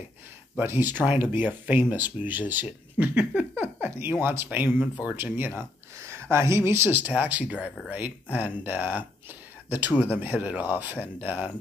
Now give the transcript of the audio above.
But he's trying to be a famous musician. He wants fame and fortune, you know. He meets his taxi driver, right? And the two of them hit it off. And